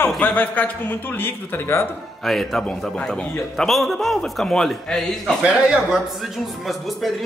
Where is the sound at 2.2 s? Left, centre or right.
Centre.